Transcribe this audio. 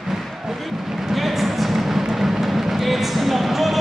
Jetzt geht's hier nur